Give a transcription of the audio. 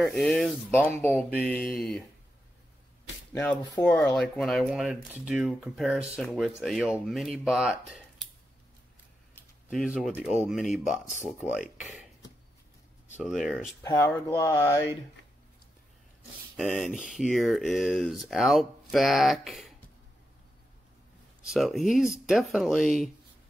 Here is Bumblebee. Now before, like when I wanted to do comparison with a old Minibot, these are what the old Minibots look like. So there's Powerglide, and here is Outback. So he's definitely